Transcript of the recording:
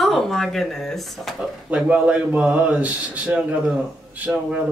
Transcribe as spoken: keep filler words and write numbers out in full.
Oh my goodness. Like what I like about her is she don't gotta, she don't gotta.